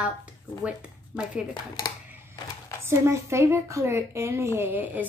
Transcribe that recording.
Out with my favorite color. So my favorite color in here is